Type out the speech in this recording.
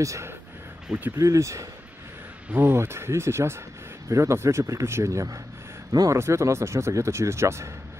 Утеплились. Вот. И сейчас вперед навстречу приключениям. Ну, а рассвет у нас начнется где-то через час.